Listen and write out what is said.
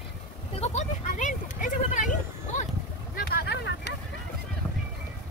Pegó pote adentro. Ese fue para allí. Gol. La cagaron atrás.